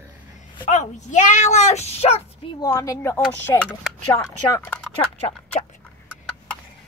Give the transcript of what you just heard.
Oh, yellow shirts be one in the ocean. Chop, chop, chop, chop, chop.